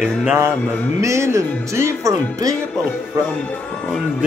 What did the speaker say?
And I'm a million different people from.